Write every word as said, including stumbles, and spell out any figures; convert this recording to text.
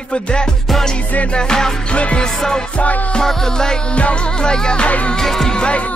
For that, honey's in the house, looking so tight, percolating, no player hating, just debating.